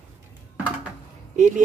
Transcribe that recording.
Ele